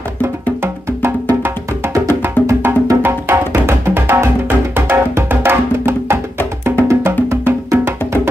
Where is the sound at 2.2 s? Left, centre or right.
Right.